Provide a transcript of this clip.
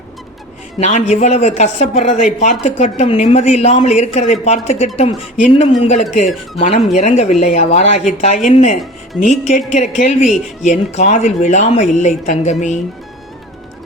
நான் இவ்வளவு கஷ்டப்படுறதை பார்த்துக்கட்டும், நிம்மதி இல்லாமல் இருக்கிறதை பார்த்துக்கிட்டும் இன்னும் உங்களுக்கு மனம் இறங்கவில்லையா வாராகி தாயின்னு நீ கேட்கிற கேள்வி என் காதில் விழாம இல்லை தங்கமே.